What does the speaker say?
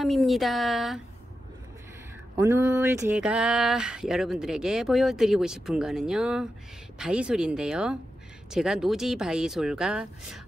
입니다. 오늘 제가 여러분들에게 보여드리고 싶은 거는요, 바이솔인데요. 제가 노지 바이솔과